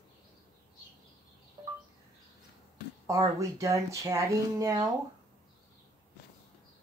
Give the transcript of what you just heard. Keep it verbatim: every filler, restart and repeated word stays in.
Are we done chatting now?